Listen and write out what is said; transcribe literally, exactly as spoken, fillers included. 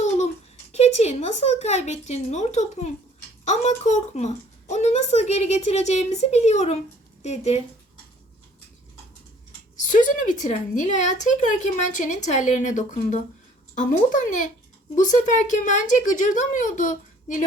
Oğlum, keçiyi nasıl kaybettin Nur topum? Ama korkma, onu nasıl geri getireceğimizi biliyorum, dedi. Sözünü bitiren Niloya tekrar kemençenin tellerine dokundu. Ama o da ne? Bu sefer kemençe gıcırdamıyordu. Nilo.